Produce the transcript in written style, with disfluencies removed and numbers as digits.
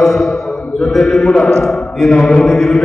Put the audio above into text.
ಜೊತೆಯಲ್ಲಿ ಕೂಡ ನೀನು ಅವರೊಂದಿಗೆ.